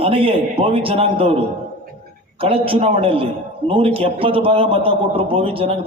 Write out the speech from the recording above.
ನನಗೆ ಬೋವಿ ಜನಾಂಗದವರು ಕಳೆದ ಚುನಾವಣೆಯಲ್ಲಿ 100ಕ್ಕೆ 70 ಭಾಗ ಮತ ಕೊಟ್ಟರು ಬೋವಿ ಜನಾಂಗದ.